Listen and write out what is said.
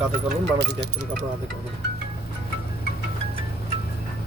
আদায় করবেন, বাংলাদেশ এক আপনারা আদায় করবেন।